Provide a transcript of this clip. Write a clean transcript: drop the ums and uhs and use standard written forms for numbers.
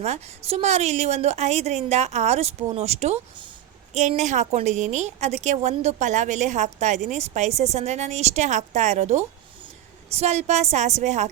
ಸುಮಾರು ಇಲ್ಲಿ ಒಂದು 5ರಿಂದ 6 ಸ್ಪೂನಷ್ಟು ಎಣ್ಣೆ ಹಾಕ್ಕೊಂಡಿದ್ದೀನಿ. ಅದಕ್ಕೆ ಒಂದು ಪಲಾವ್ ಎಲೆ ಹಾಕ್ತಾಯಿದ್ದೀನಿ. ಸ್ಪೈಸಸ್ ಅಂದರೆ ನಾನು ಇಷ್ಟೇ ಹಾಕ್ತಾ ಇರೋದು. ಸ್ವಲ್ಪ ಸಾಸಿವೆ.